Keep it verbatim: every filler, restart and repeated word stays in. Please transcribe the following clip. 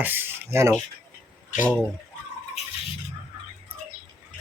Ayan o. Oh.